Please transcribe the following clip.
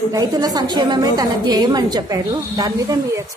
రైతుల సంక్షేమమే తన ధ్యేయం అని చెప్పారు. దాని మీద మీ.